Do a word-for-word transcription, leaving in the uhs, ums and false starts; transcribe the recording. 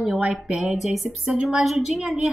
ou iPad, aí você precisa de uma ajudinha ali.